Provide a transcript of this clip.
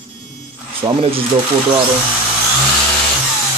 So I'm gonna just go full throttle.